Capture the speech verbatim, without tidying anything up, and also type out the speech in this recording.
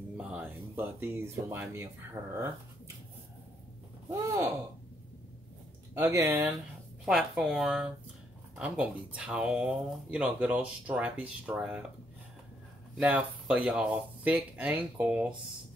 Mine, but these remind me of her. Oh, again, platform. I'm gonna be tall, you know, good old strappy strap. Now for y'all thick ankles.